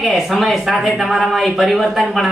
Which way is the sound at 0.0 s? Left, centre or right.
Centre.